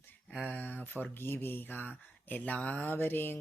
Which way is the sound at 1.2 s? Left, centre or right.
Left.